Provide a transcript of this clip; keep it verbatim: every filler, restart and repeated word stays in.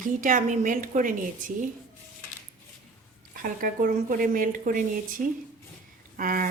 ঘিটা আমি মেল্ট করে নিয়েছি, হালকা গরম করে মেল্ট করে নিয়েছি। আর।